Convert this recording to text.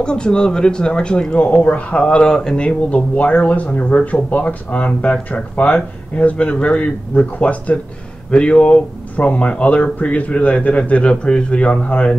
Welcome to another video. Today I'm actually going to go over how to enable the wireless on your VirtualBox on BackTrack 5. It has been a very requested video from my other previous video that I did. I did a previous video on how to